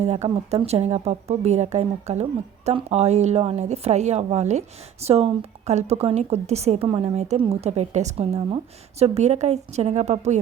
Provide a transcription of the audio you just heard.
దాకా మొత్తం శనగపప్పు బీరకాయ ముక్కలు మొత్తం ఆయిల్లో అనేది ఫ్రై అవ్వాలి. సో కలుపుకొని కొద్దిసేపు మనమైతే మూత పెట్టేసుకుందాము. సో బీరకాయ శనగపప్పు.